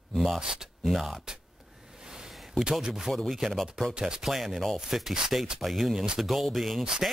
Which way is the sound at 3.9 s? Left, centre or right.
Right.